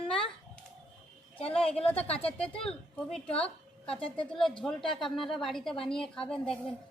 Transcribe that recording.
না চলো, এগুলো তো কাঁচা তেঁতুল, খুবই টক। কাঁচা তেঁতুলের ঝোলটা আপনারা বাড়িতে বানিয়ে খাবেন, দেখবেন।